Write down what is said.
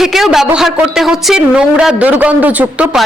থেকেও ব্যবহার করতে হচ্ছে নোংরা দুর্গন্ধযুক্ত।